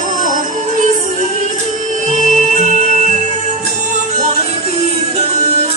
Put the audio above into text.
(no speech)